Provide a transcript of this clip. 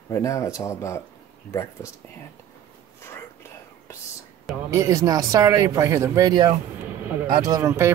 Right now, it's all about breakfast and Froot Loops. It is now Saturday. You probably hear the radio. Out delivering papers.